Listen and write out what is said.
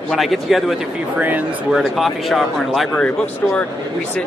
When I get together with a few friends, we're at a coffee shop or in a library or bookstore, we sit